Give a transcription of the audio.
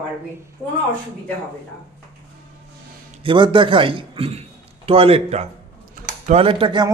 পারবে, কোনো অসুবিধা হবে না। এবার দেখাই টয়লেটটা। টয়লেটটা কেমন।